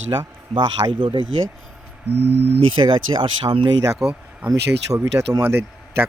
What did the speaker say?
বা হাই রোডে গিয়ে মিশে গেছে। আর সামনেই দেখো, আমি সেই ছবিটা তোমাদের।